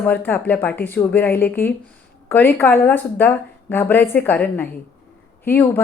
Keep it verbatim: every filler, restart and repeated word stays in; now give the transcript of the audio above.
समर्थ आपल्या पाठीशी उभे राहिले की कळी काळाला सुद्धा घाबरायचे कारण नाही. ही उभा.